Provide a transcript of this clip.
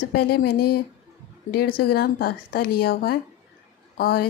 सबसे पहले मैंने 150 ग्राम पास्ता लिया हुआ है और।